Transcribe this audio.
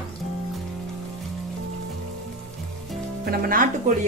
இப்போ நம்ம நாட்டுக்கோழி